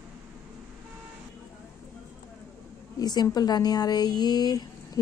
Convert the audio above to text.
ये सिंपल रानी आ रहे हैं, ये।